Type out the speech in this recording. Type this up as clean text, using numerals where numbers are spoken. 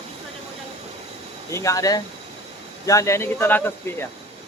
Ingat deh. Jalan ni kita langkah speed ya.